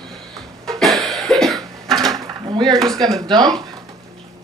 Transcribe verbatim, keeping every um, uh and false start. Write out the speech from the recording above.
And we are just gonna dump.